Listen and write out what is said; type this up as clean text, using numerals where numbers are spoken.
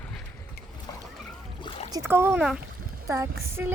Тітка Луна. Так.